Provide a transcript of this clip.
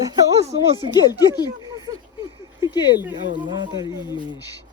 Olsun olsun, gel gel. Gel. Ama ne kadar iyiymiş.